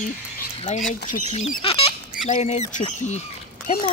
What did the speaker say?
Lionel Chucky. Lionel Chucky. Come on.